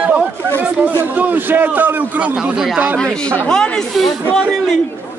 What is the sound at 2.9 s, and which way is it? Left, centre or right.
Speech, centre.